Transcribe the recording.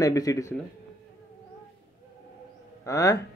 ABCD सुना। हाँ।